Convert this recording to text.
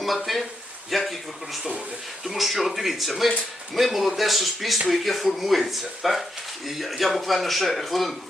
Думати, як їх використовувати. Тому що, от дивіться, ми молоде суспільство, яке формується. Так? І я буквально ще хвилинку.